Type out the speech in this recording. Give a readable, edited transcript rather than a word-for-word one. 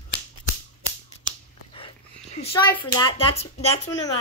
Sorry for that. That's one of my.